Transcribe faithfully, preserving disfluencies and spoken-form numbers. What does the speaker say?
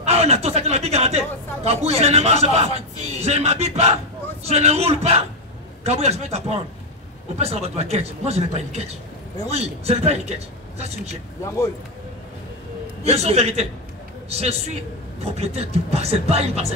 Awa natosaki na bikaka te. Je ne mange pas, je ne m'habille pas, je ne roule pas. Kabuya, je vais t'apprendre. Opesaka bato ya ketch. Moi, je n'ai pas une ketch. Mais oui. Je n'ai pas une ketch. Ça, c'est une ketch. Bien sûr, vérité. Je suis propriétaire de parcelle, pas une parcelle.